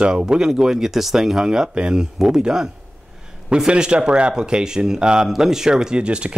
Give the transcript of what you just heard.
So we're going to go ahead and get this thing hung up and we'll be done. We finished up our application. Let me share with you just a